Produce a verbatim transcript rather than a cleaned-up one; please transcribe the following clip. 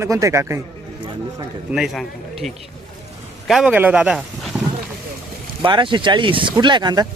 कोणतं आहे का काही नाही सांगता? ठीक आहे. काय बघायला हो दादा? बाराशे चाळीस. कुठला आहे कांदा?